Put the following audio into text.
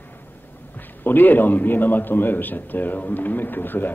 Och det är de genom att de översätter och mycket och sådär.